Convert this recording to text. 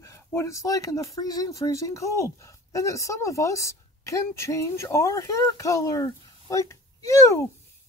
what it's like in the freezing, freezing cold, and that some of us can change our hair color, like you.